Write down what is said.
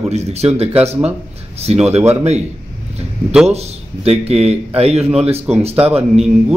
Jurisdicción de Casma, sino de Huarmey. Dos, de que a ellos no les constaba ningún.